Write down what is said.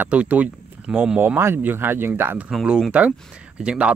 ទូចទូចមកមកយើងហើយយើងដាក់ក្នុងលូងទៅហើយយើងដោត។